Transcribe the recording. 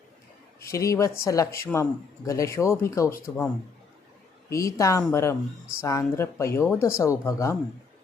श्रीवत्सलक्ष्मं गलशोभिकौस्तुभं पीतांबरं सांद्रपयोदसौभगम्.